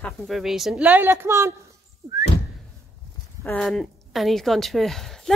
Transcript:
Happened for a reason. Lola, come on. And he's gone to a...